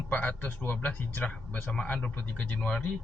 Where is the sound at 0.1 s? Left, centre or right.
Left.